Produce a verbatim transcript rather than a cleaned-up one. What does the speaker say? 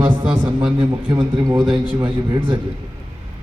वाजता सन्मान्य मुख्यमंत्री महोदयांची माझी भेट झाली.